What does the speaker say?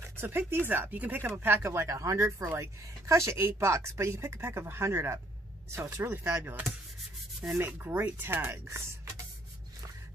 So pick these up. You can pick up a pack of like 100 for like, cost you $8, but you can pick a pack of 100 up. So it's really fabulous. And they make great tags.